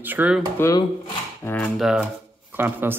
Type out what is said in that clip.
Screw, glue, and clamp those.